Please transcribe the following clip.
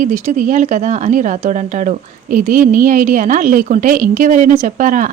దిష్టి తీయాలి కదా అని రాథోడ్ అంటాడు. ఇది నీ ఐడియానా లేకుంటే ఇంకెవరైనా చెప్పారా?